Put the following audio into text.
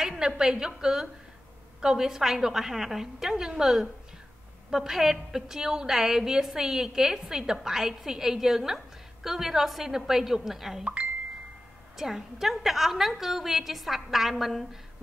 នៅពេលយប់គឺក៏វាស្វែងរកអាហារដែរ។ អញ្ចឹងយើងមើលប្រភេទប្រចៀវដែលវាស៊ីអីគេ ស៊ីតបែក ស៊ីអីយើងហ្នឹង គឺវារកស៊ីនៅពេលយប់នឹងឯងចា។ អញ្ចឹងទាំងអស់ហ្នឹងគឺវាជាសត្វដែលមិន